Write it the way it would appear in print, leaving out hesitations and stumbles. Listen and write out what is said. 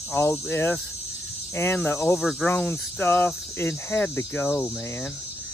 All this and the overgrown stuff, it had to go, man.